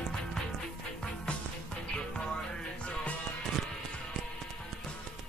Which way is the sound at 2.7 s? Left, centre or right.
Left.